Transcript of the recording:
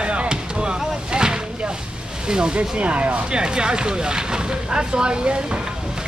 好啊。你弄这正的哦。正的正爱烧啊。啊，刷伊。